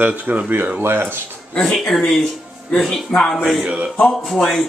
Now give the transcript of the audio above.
That's going to be our last. This is going to be, this is probably, hopefully.